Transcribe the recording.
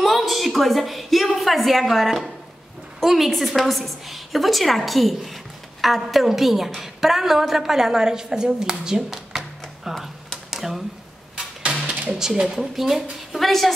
Monte de coisa e eu vou fazer agora o mixes pra vocês. Eu vou tirar aqui a tampinha pra não atrapalhar na hora de fazer o vídeo. Ó, então eu tirei a tampinha e vou deixar.